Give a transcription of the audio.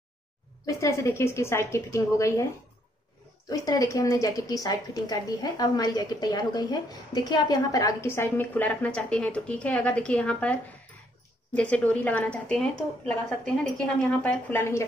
तो इस तरह से देखिए इसकी साइड की फिटिंग हो गई है। तो इस तरह देखिए हमने जैकेट की साइड फिटिंग कर दी है। अब हमारी जैकेट तैयार हो गई है। देखिए आप यहाँ पर आगे की साइड में खुला रखना चाहते हैं तो ठीक है, अगर देखिए यहाँ पर जैसे डोरी लगाना चाहते हैं तो लगा सकते हैं। देखिए हम यहाँ पर खुला नहीं।